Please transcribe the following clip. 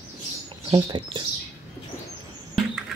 Perfect.